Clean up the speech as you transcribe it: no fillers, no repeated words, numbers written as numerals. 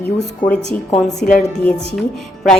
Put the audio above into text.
Use করেছি, concealer দিয়েছি।